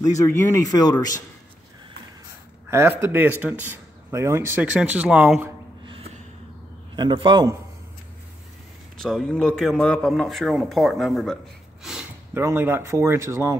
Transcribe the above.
These are UniFilters. Half the distance. They only 6 inches long, and they're foam. So you can look them up. I'm not sure on the part number, but they're only like 4 inches long,